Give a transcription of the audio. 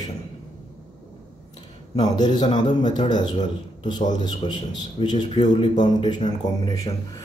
Now there is another method as well to solve these questions, which is purely permutation and combination.